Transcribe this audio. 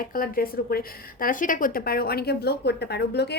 Colour ড্রেসের উপরে, তারা সেটা করতে পারো। অনেকে ব্লগ করতে পারো, ব্লগে।